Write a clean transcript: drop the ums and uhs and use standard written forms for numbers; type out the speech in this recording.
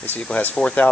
This vehicle has 4,000.